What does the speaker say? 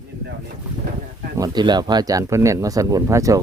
งวดที่แล้วพระอาจารย์เพิ่นเน้นมาสันบุญพระโชค